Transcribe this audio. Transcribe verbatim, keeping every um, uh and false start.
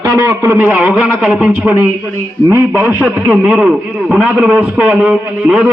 చట్టాలు, హక్కుల మీద అవగాహన కల్పించుకొని మీ భవిష్యత్తుకి మీరు పునాదులు వేసుకోవాలి. లేదు.